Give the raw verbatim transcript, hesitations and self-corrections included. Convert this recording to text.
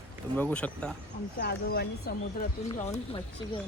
तुम्ही बघू शकता. आमच्या आजोबांनी समुद्रातून जाऊन मच्छी घेऊन.